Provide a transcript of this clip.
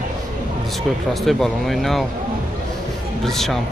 Дискои простой, баллонои нав, брис.